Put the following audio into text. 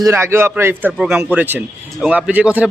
কিছুদিন আগেও আপনারা ইফতার প্রোগ্রাম করেছেন এবং আপনি যে কথাটা